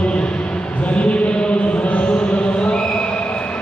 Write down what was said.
За ними готовится Хорошо Ярослав.